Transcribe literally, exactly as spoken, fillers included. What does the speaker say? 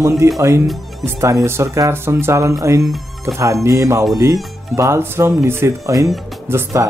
सम्बन्धी ऐन, स्थानीय सरकार सञ्चालन ऐन तथा नियमावली, बाल श्रम निषेध ऐन जस्ता।